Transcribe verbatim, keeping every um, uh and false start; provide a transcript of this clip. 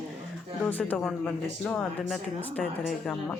ದೋಸೆ ತೊಗೊಂಡು ಬಂದಿದ್ಲು, ಅದನ್ನು ತಿನ್ನಿಸ್ತಾ ಇದ್ದಾರೆ ಈಗ ಅಮ್ಮ.